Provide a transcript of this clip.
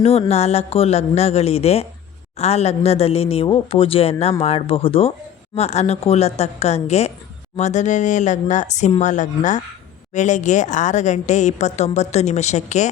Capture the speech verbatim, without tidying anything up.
ಇನ್ನೂ ನಾಲ್ಕು ಲಗ್ನಗಳಿದೆ. ಆ ಲಗ್ನದಲ್ಲಿ ನೀವು ಪೂಜೆಯನ್ನು ಮಾಡಬಹುದು, ನಿಮ್ಮ ಅನುಕೂಲ ತಕ್ಕಂಗೆ. ಮೊದಲನೇ ಲಗ್ನ ಸಿಂಹ ಲಗ್ನ, ಬೆಳಗ್ಗೆ ಆರು ಗಂಟೆ ಇಪ್ಪತ್ತೊಂಬತ್ತು ನಿಮಿಷಕ್ಕೆ.